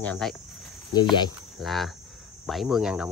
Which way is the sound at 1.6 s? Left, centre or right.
Centre.